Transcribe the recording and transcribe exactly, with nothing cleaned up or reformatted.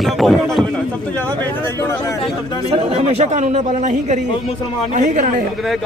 Report. सब तो ज्यादा बेचदे ही होना। सर, हमेशा कानून दा पालना ही करिए, मुसलमान अहीं कराने।